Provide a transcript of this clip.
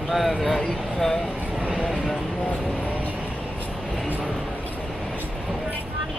Ika.